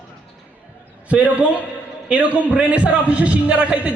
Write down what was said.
তো এরকম এরকম রেনেসার অফিসে সিঙ্গারা খাইতে।